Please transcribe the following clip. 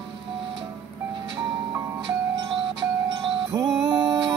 (no speech)